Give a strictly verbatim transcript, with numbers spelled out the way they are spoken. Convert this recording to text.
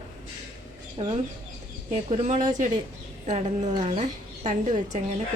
അപ്പം ഈ കുരുമുളക് ചെടി നടുന്നതാണ്. തണ്ട് വെച്ചെങ്ങനെ.